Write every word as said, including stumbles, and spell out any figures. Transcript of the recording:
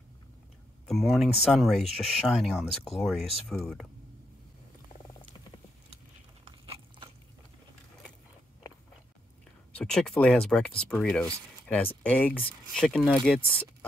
The morning sun rays just shining on this glorious food. So Chick-fil-A has breakfast burritos. It has eggs, chicken nuggets,